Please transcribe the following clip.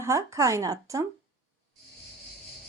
Daha kaynattım.